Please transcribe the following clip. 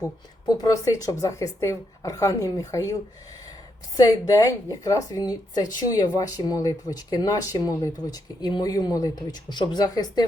Попросить, щоб захистив Архангел Михаїл. В цей день якраз він це чує ваші молитвочки, наші молитвочки і мою молитвочку, щоб захистив.